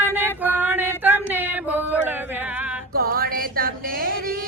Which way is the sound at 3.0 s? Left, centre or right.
Right.